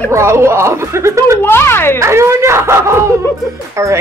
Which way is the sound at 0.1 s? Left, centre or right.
Right.